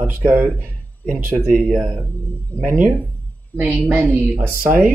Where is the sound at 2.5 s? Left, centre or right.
Left.